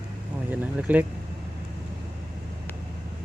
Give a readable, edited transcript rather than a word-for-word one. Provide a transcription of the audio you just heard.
โอ้ เห็นนะ เล็กๆ